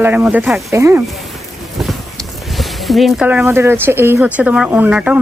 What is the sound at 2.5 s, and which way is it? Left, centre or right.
Speech, centre.